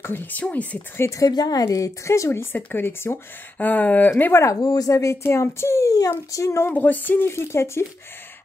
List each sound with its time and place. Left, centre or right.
0.0 s speech: left
1.0 s a woman's voice: left
1.3 s a woman's voice: left
5.9 s a woman's voice: left
6.7 s speech: left